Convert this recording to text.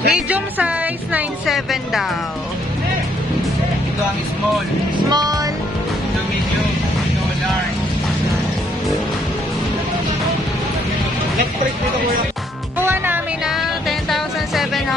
Medium size, 9.7 daw. Ito ang small. Small. Ito medium. Ito large. Next price dito, kuya. Kuha namin ng 10,700.